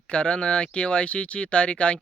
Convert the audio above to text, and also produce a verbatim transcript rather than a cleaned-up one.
कारण के वाय सीची तारीख.